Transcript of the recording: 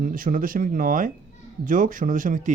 0.9 যোগ 0.3।